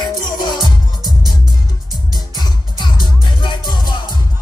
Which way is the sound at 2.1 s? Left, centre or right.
Left.